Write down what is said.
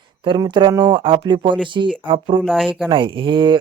तर मित्रांनो, आपली पॉलिसी अप्रूव्हल आहे का नाही हे.